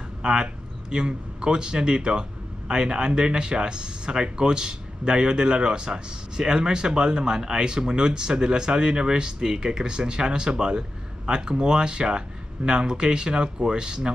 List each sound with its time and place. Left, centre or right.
0.2 s a man's voice: right